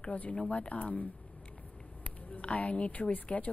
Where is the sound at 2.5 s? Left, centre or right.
Left.